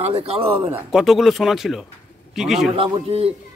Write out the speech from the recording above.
নাহলে কালো হবে না। কতগুলো সোনা ছিল, কি কি ছিল? মোটামুটি।